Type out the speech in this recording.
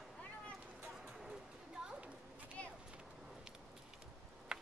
I don't know how to. You don't? I do.